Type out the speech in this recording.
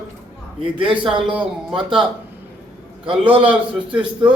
ఈ దేశంలో మత కల్లోలాలు సృష్టిస్తూ.